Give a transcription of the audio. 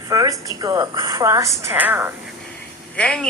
First, you go across town. Then you